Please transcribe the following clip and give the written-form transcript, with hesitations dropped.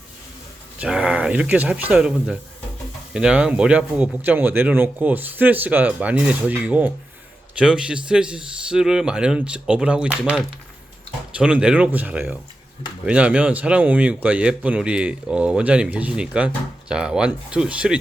자, 이렇게 삽시다, 여러분들. 그냥 머리 아프고 복잡한 거 내려놓고 스트레스가 많이 내 조직이고, 저 역시 스트레스를 많이 up을 하고 있지만 저는 내려놓고 살아요. 왜냐하면 사랑 오미국과 예쁜 우리 원장님 계시니까. 자, 1, 2, 3.